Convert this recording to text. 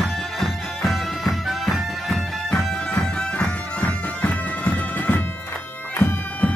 (no speech)